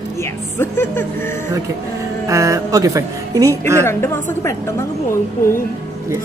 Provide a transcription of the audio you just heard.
Yes. Okay, fine. ഇനി ഇല്ല, 2 മാസമൊക്കെ പെട്ടെന്ന് അങ്ങ് പോവും.